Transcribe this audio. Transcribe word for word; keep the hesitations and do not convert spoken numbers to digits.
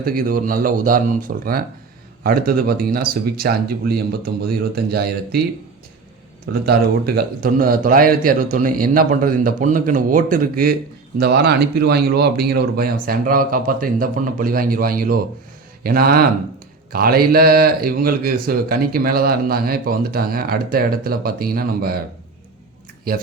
இது ஒரு நல்ல உதாரணம்னு சொல்கிறேன். அடுத்தது பார்த்திங்கன்னா சுபிக்ஷா அஞ்சு புள்ளி எண்பத்தொம்போது, இருபத்தஞ்சாயிரத்தி தொண்ணூத்தாறு ஓட்டுகள், தொண்ணூ தொள்ளாயிரத்தி அறுபத்தொன்று. என்ன பண்ணுறது, இந்த பொண்ணுக்குன்னு ஓட்டு இருக்குது, இந்த வாரம் அனுப்பிடுவாங்களோ அப்படிங்கிற ஒரு பயம். சாண்ட்ராவை காப்பாற்ற இந்த பொண்ணை பழி வாங்கிடுவாங்களோ. ஏன்னா காலையில் இவங்களுக்கு சு கனிக்கு மேலே தான் இருந்தாங்க, இப்போ வந்துட்டாங்க. அடுத்த இடத்துல பார்த்தீங்கன்னா நம்ம.